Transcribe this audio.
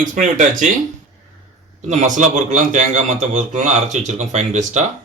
Mix பண்ணி விட்டாச்சு. இந்த மசாலா பொருட்கள்லாம் தேங்காய் மற்ற பொருட்கள்லாம் அரைச்சி வச்சுருக்கோம் ஃபைன் பேஸ்ட்டாக.